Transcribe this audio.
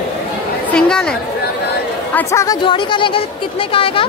Single है। अच्छा, अगर जोड़ी का लेंगे तो कितने का आएगा?